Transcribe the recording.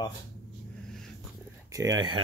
Off. Okay, I